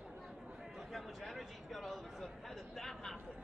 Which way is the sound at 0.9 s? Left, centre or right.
Centre.